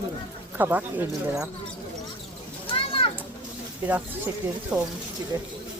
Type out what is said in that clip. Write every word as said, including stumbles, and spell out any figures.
Kabak elli lira. Biraz çiçekleri solmuş gibi.